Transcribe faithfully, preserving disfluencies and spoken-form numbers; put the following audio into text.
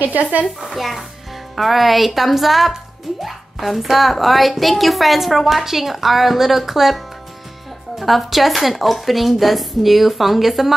It, Justin? Yeah. All right, thumbs up. Thumbs up. All right, thank you, friends, for watching our little clip of Justin opening this new Fungus Among.